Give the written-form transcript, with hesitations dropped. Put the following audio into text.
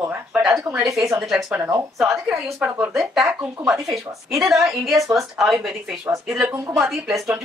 போவேன். பட் அதுக்கு முன்னாடி ஃபேஸ் வந்து கிளென்ஸ் பண்ணணும். சோ அதுக்கு நான் யூஸ் பண்ண போறது take Kumkumadi face wash. இதுதான் India's first ayurvedic face wash. இதுல குங்குமாதி பிளஸ் 20.